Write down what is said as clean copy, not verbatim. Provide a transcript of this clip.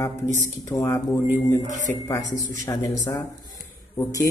Plis kite yon abòne ou menm ki fèk pase sou chanèl sa. Ok.